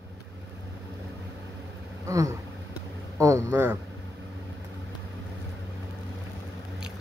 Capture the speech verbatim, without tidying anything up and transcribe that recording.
Mm. Oh man.